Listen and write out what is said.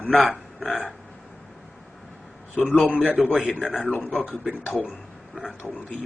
ำนาจนะ ส่วนลมญาติโยมก็เห็นนะลมก็คือเป็นธงนะธงที่